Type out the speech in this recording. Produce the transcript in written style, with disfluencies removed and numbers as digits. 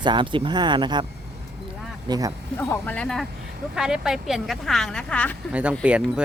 35นะครับ ดูราก นี่ครับ ออกมาแล้วนะ ลูกค้าได้ไปเปลี่ยนกระถางนะคะ ไม่ต้องเปลี่ยนเพื่